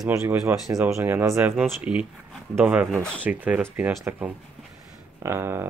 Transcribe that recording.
Jest możliwość właśnie założenia na zewnątrz i do wewnątrz, czyli tutaj rozpinasz taką